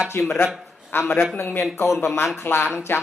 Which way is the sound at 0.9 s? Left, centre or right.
Left.